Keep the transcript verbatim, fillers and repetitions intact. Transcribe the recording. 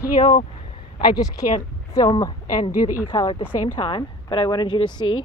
Heel. I just can't film and do the e-collar at the same time, but I wanted you to see.